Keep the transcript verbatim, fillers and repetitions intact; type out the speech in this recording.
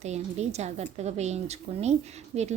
అండి. జాగ్రత్తగా వేయించుకుని వీటిని.